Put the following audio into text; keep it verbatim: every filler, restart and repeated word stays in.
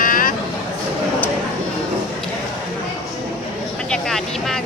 บรรยากาศดีมาก